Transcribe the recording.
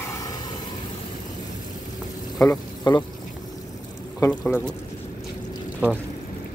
खोलो खोलो खोलो खोलो एक बार थोड़ा।